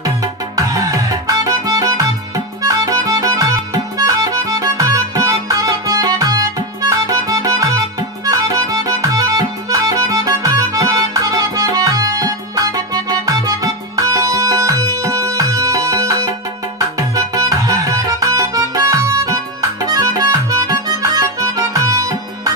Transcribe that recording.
(no speech)